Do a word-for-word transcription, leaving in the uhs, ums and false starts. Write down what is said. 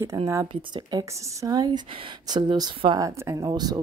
It an habit to exercise, to lose fat, and also.